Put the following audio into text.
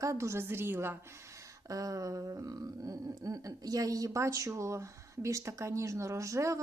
Дуже зріла. Я її бачу більш така ніжно-рожева.